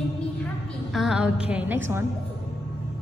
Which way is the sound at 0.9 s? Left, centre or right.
Centre.